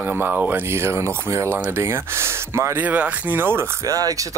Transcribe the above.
Lange mouw en hier hebben we nog meer lange dingen. Maar die hebben we eigenlijk niet nodig. Ja, ik zit